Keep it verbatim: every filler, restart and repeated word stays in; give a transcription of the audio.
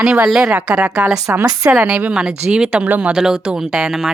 దానివల్లే రకరకాల సమస్యలు అనేవి మన జీవితంలో మొదలవుతూ ఉంటాయన్నమాట.